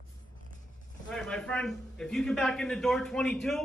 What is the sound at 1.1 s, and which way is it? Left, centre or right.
A man's voice, centre.